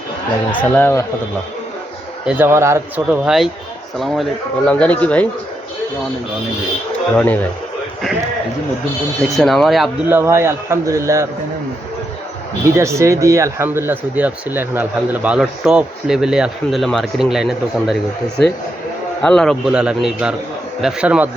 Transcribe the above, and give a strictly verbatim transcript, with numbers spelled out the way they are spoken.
ওয়ালাইকুম আসসালাম রহমতুল্লাহ। এই যে আমার আরেক ছোট ভাই। সালাম আলাইকুম। ওর নাম জানি কি ভাই? রনি। রনি ভাই। এই যে মধ্যমপন্থী। দেখছেন আমার এই আবদুল্লাহ ভাই আলহামদুলিল্লাহ বিদেশ ছেড়ে দিয়ে আলহামদুলিল্লাহ সৌদি আরব ছিল, এখন আলহামদুলিল্লাহ ভালো টপ লেভেলে আলহামদুলিল্লাহ মার্কেটিং লাইনে দোকানদারি করতেছে। আল্লাহ রাব্বুল আলামিন এইবার ব্যবসার মাধ্যমে।